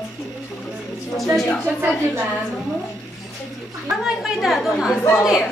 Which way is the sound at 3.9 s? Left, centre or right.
Centre.